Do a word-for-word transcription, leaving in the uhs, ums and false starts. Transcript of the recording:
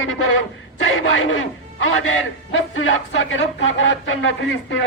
করুন, যেই বাহিনী আমাদের মসজিদ আকসাকে রক্ষা করার জন্য ফিলিস্তিন।